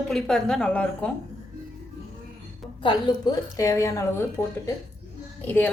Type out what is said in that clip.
புளிப்பாக இருந்தால் நல்லாயிருக்கும். கல்லுப்பு தேவையான அளவு போட்டுட்டு இதை.